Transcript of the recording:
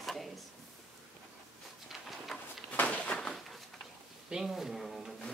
Days.